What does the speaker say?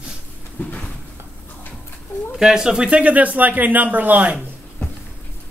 Okay, so if we think of this like a number line.